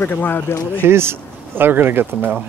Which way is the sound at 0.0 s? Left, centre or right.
Left.